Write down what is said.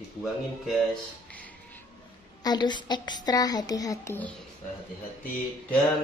Dibuangin guys. Harus ekstra hati-hati. Harus ekstra hati-hati dan